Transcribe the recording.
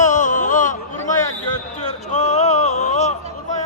Vurmaya götür. Oo, vurmaya.